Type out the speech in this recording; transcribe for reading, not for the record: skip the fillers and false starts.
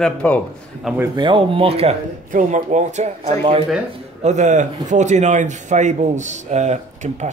The pub. I'm with my old mocker, Phil McWalter, and my other 49 Fables compatriot.